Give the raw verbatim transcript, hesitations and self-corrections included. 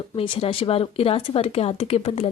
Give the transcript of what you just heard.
మేషరాశి వారు. ఈ రాశి వారికి ఆర్థిక ఇబ్బందులు.